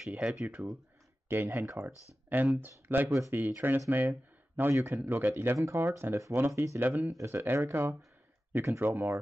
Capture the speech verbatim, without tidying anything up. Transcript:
Help you to gain hand cards. And like with the Trainer's Mail, now you can look at eleven cards, and if one of these eleven is an Erika, you can draw more.